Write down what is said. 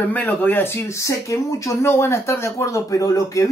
Lo que voy a decir, sé que muchos no van a estar de acuerdo, pero lo que